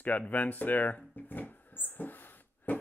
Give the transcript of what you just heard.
Got vents there.